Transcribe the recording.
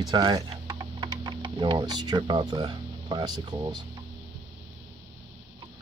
Tie it. You don't want to strip out the plastic holes.